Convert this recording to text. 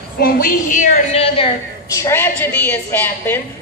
When we hear another tragedy has happened,